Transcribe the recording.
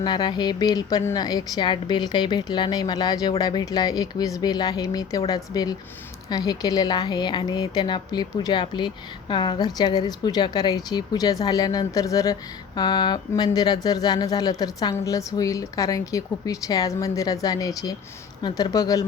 आहे. बेल पण 108 बेल काही भेटला नाही मला, जेवढा भेटला 21 बेल आहे, मी तेवढाच बेल हे केलेला आहे. आणि त्यांना आपली पूजा आपली घरच्या घरीच पूजा करायची. पूजा झाल्यानंतर जर मंदिरात जर जाणं झालं तर चांगलंच होईल, कारण की खूप इच्छा आहे आज मंदिरात जाण्याची. नंतर बघल.